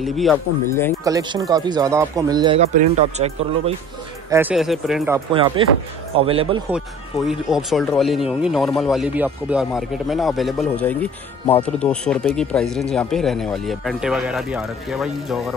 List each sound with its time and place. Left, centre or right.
0.0 s speech: centre
1.0 s speech: centre
4.3 s speech: centre
7.2 s speech: centre